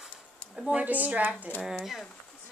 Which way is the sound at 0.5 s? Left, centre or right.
Centre.